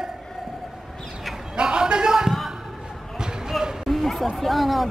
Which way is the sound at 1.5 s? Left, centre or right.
Right.